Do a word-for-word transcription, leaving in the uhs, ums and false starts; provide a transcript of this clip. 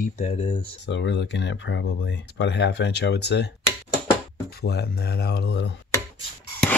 Deep that is. So we're looking at probably it's about a half inch, I would say. Flatten that out a little.